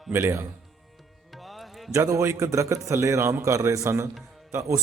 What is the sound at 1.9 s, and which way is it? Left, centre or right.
A man's voice, right.